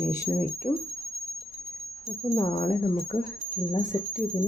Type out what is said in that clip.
ഗണേശനെ വയ്ക്കും. അപ്പോൾ നാളെ നമുക്ക് എല്ലാം സെറ്റ് ചെയ്തതിന്.